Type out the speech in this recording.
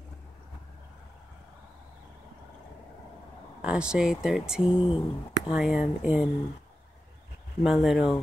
Ashe 13. I am in my little